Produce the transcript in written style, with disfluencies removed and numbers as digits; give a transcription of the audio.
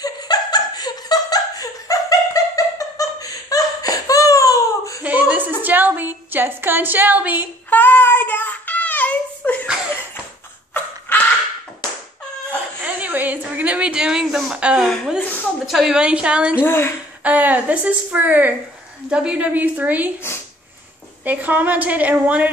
Hey, this is Shelby, Jessica and Shelby. Hi, guys! Anyways, we're gonna be doing the, what is it called? The Chubby Bunny Challenge. This is for WW3. They commented and wanted